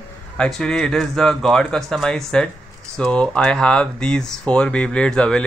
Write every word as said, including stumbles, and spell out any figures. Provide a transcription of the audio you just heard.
Actually, it is the God customized set. So I have these four Beyblades available.